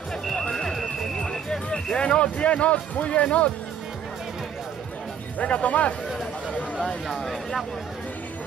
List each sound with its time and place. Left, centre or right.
0.3 s music: centre
1.7 s speech: left
5.4 s speech: left
7.1 s speech: centre